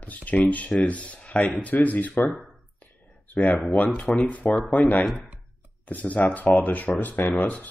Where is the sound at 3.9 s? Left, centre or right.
Left.